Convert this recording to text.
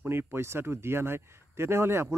আপুনি পইচাটো দিয়া নাই, তেনেহ'লে।